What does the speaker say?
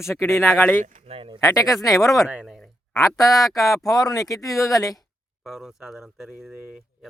किडी नागाळी? नाही. अटॅकच नाही, बरोबर? नाही. आता का फवारून हे किती दिवस झाले? फवारून साधारण तरी.